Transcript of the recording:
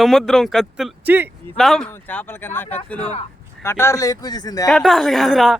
సముద్రం కత్తులు ఛీ, చేపల కన్నా కత్తులు కటార్లు ఎక్కువ చూసిందా? కటాలు కాదురా.